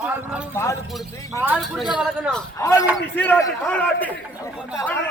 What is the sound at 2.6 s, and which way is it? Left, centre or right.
A man's voice, centre.